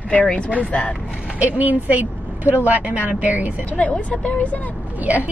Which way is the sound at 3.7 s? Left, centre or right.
Left.